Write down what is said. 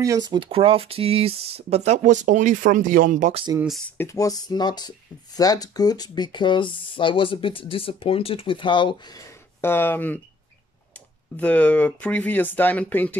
Experience with Crafteze, but that was only from the unboxings. It was not that good because I was a bit disappointed with how the previous diamond painting